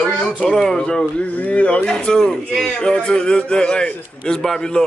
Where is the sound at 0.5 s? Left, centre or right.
Centre.